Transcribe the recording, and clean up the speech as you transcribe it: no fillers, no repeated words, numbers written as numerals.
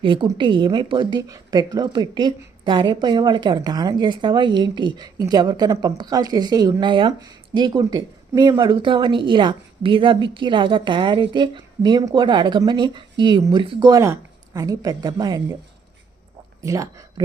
లేకుంటే ఏమైపోద్ది? పెట్లో పెట్టి దారైపోయే వాళ్ళకి ఎవరు దానం చేస్తావా ఏంటి? ఇంకెవరికైనా పంపకాలు చేసే ఉన్నాయా? లేకుంటే మేము అడుగుతామని ఇలా బీదా బిక్కీలాగా తయారైతే మేము కూడా అడగమని ఈ మురికి గోల అని పెద్దమ్మాయి అంది. ఇలా.